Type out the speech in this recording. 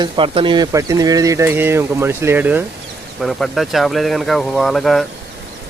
పడతాను పట్టింది వీడియో తీయడానికి ఇంకో మనిషి లేడు. మనకు పడ్డ చేపలేదు కనుక ఒక వాలగా.